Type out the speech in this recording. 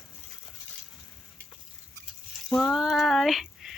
Why?